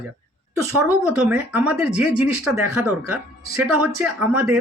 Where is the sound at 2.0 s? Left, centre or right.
Right.